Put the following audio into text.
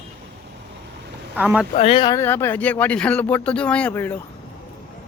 આમાં તો અરે અરે હા ભાઈ, હજી એક વાડી નાનો બોટ તો જો અહીંયા પડ્યો.